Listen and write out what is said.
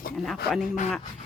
Ana ako aning mga.